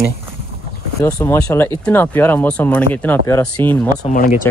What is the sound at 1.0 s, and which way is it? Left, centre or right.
Speech, centre.